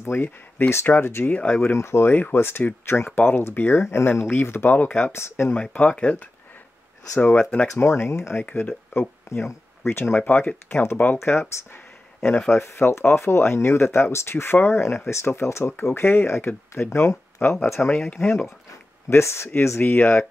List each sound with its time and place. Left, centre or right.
0.1 s speech: left
1.3 s speech: centre
1.6 s speech: left
2.0 s speech: left
5.1 s speech: left
5.5 s speech: centre
7.3 s speech: centre
7.7 s speech: left
8.4 s speech: left
9.3 s speech: left
10.1 s speech: left
18.2 s speech: left
19.8 s speech: left